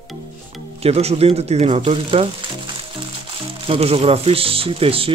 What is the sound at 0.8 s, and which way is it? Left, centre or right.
Speech, centre.